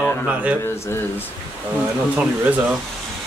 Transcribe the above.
I'm not hip. Riz is. I know Tony Rizzo.